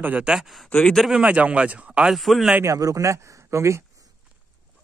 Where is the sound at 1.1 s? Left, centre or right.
Centre.